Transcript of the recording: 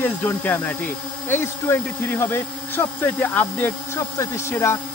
Drone ক্যামেরাটি। H23 হবে সবচাইতে আপডেট, সবচাইতে সেরা।